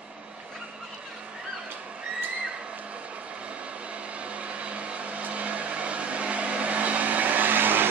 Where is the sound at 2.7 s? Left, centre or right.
Right.